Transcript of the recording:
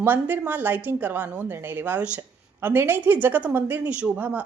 મંદિરમાં લાઇટિંગ કરવાનો નિર્ણય લેવાયો છે. આ નિર્ણયથી જગત મંદિરની શોભામાં